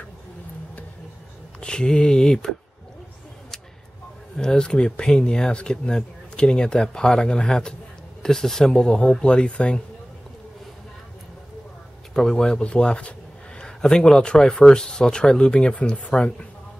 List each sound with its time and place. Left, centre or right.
1.6 s speech: centre
4.4 s speech: centre
9.2 s speech: left
12.1 s speech: centre